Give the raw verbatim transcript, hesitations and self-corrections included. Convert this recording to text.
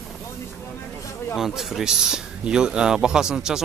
Antifriz. Yil, bahasi necha?